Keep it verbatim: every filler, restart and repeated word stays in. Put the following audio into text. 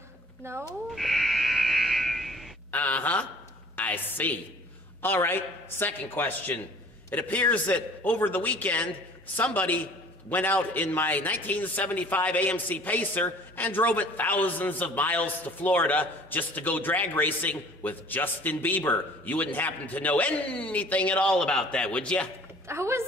No. Uh-huh. I see. All right, second question. It appears that over the weekend, somebody went out in my nineteen seventy-five A M C Pacer and drove it thousands of miles to Florida just to go drag racing with Justin Bieber. You wouldn't happen to know anything at all about that, would you? I was